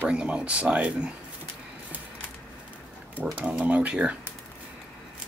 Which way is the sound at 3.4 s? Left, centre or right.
Right.